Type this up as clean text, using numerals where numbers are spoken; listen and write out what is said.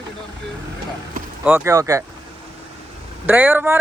Okay okay. ഡ്രൈവർമാർ.